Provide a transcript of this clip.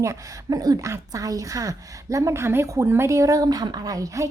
เนี่ยมันอึดอัดใจค่ะ และมันทำให้คุณไม่ได้เริ่มทำอะไรให้